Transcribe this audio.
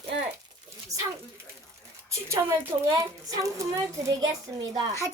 추첨을 통해 상품을 드리겠습니다.